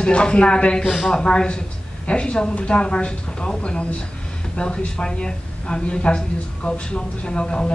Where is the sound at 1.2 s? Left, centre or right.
Centre.